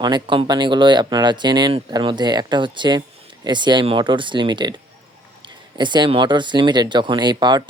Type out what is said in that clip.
অনেক কোম্পানিগুলোই আপনারা চেনেন, তার মধ্যে একটা হচ্ছে ACI motors limited. ACI motors limited যখন এই পাওয়ার